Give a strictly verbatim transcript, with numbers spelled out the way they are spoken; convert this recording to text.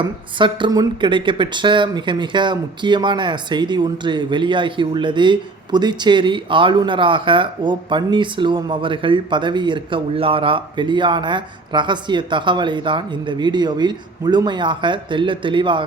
சற்று முன் கிடைக்கப்பெற்ற மிக மிக முக்கியமான செய்தி ஒன்று வெளியாகி உள்ளது. புதுச்சேரி ஆளுநராக ஓ பன்னீர்செல்வம் அவர்கள் பதவியேற்க உள்ளாரா? வெளியான ரகசிய தகவலை தான் இந்த வீடியோவில் முழுமையாக தெள்ள தெளிவாக.